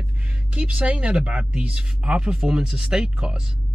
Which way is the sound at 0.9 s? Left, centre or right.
Right.